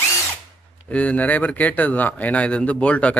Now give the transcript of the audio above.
இது நிறைய பேர் கேட்டது தான். ஏன்னா இது வந்து போல்ட்டை.